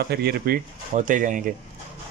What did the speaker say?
फिर ये रिपीट होते जाएंगे।